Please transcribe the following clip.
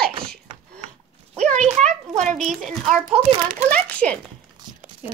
We already have one of these in our Pokemon collection.